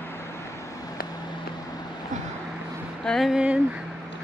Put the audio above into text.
I'm in.